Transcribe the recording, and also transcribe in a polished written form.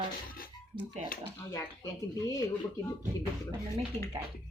มันแสบเหรอ เอาอยากแกงกินดี ลูกบ่กิน กิน กิน มันไม่กินไก่